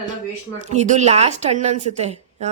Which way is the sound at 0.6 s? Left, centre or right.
Right.